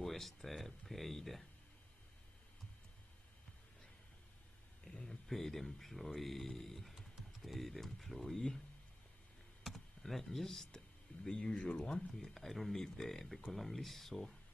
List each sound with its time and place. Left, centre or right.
0.0 s speech: centre
5.0 s speech: centre
9.6 s computer keyboard: centre
11.2 s speech: centre
12.1 s speech: centre